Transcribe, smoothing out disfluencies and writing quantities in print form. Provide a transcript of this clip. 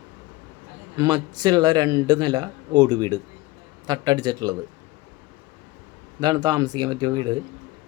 മച്ചുള്ള 2 നില ഓട് വീട്, തട്ടടിച്ചിട്ടുള്ളത്. ഇതാണ് താമസിക്കാൻ പറ്റിയ വീട്.